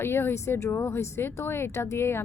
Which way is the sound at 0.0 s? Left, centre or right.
Left.